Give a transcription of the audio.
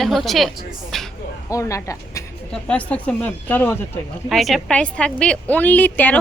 হচ্ছে ওড়নাটা। এটা প্রাইস থাকছে ম্যাম 13,000 টাকা। আর এটার প্রাইস থাকবে অনলি 13।